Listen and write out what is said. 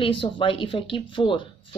Place of y, if I keep 4,